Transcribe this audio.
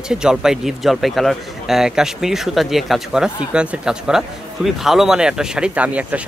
জলপাই, ডিপ জলপাই কালার, কাশ্মীরি সুতা দিয়ে কাজ করা, সিকোয়েন্সের কাজ করা, খুবই ভালো মানের একটা শাড়ি, দামি একটা।